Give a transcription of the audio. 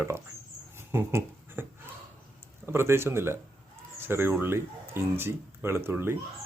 കേട്ടോ. പ്രത്യേകിച്ചൊന്നുമില്ല. ചെറിയ ഉള്ളി, ഇഞ്ചി, വെളുത്തുള്ളി,